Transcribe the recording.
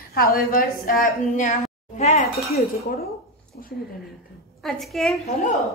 However, হ্যাঁ, তো কি হয়েছে, করো, অসুবিধা নেই। আজকে হ্যালো।